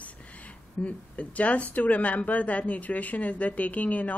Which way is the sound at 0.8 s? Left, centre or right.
Left.